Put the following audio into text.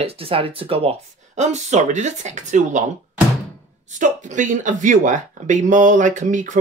It's decided to go off. I'm sorry, did it take too long? Stop being a viewer and be more like a micro.